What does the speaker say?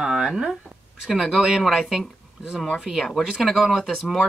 On. I'm just gonna go in what I think, this is a Morphe, yeah. We're just gonna go in with this Morphe.